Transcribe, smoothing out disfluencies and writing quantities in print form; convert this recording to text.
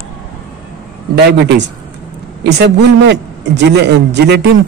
Diabetes. इसबगोल में gelatin.